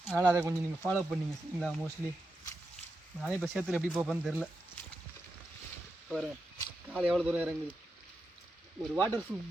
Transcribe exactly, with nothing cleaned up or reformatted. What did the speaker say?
அதனால் அதை கொஞ்சம் நீங்கள் ஃபாலோ பண்ணீங்க, சரிங்களா? மோஸ்ட்லி நானே இப்போ சேத்துல எப்படி போப்பேன்னு தெரில. பாருங்க, கால் எவ்வளோ தூரம் இறங்குது. ஒரு வாட்டர் ப்ரூஃப்.